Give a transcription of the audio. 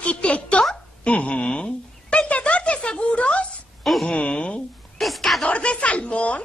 ¿Arquitecto? ¿Vendedor de seguros? ¿Pescador de salmón?